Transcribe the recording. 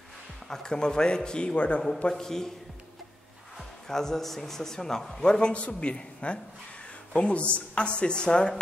A cama vai aqui, guarda-roupa aqui. Casa sensacional. Agora vamos subir, né? Vamos acessar